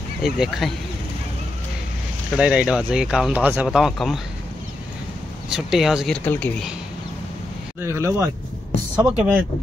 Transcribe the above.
ये देखा है कढ़ाई राइड आ जाएगी, काम तो आज से बताऊँ कम छुट्टी आज की कल की भी। देख लो भाई सब के मैं।